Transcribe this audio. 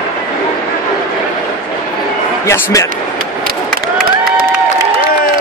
Yes, Mitt.